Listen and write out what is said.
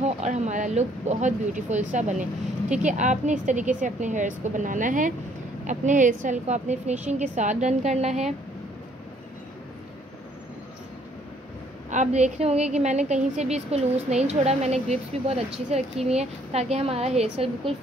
हो और हमारा लुक बहुत ब्यूटीफुल सा बने। ठीक है, आपने इस तरीके से अपने हेयर्स को बनाना है, अपने हेयर स्टाइल को अपने फिनिशिंग के साथ डन करना है। आप देख रहे होंगे कि मैंने कहीं से भी इसको लूज़ नहीं छोड़ा, मैंने ग्रिप्स भी बहुत अच्छी से रखी हुई हैं ताकि हमारा हेयर स्टाइल बिल्कुल।